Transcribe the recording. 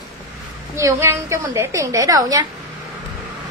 Nhiều ngăn cho mình để tiền để đồ nha.